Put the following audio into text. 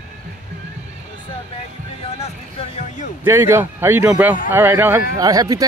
What's up, man? You videoing us, we videoing you. There you go. How you doing, bro? All right. Happy.